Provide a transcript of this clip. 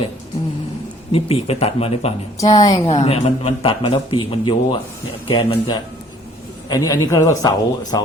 นี่ปีกไปตัดมาหรือเปล่าเนี่ย ใช่ค่ะ เนี่ยมันตัดมาแล้วปีกมันโยอ่ะเนี่ยแกนมันจะ อันนี้เขาเรียกว่าเสา